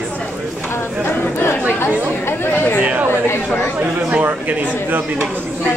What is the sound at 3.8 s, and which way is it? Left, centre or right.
Speech, right.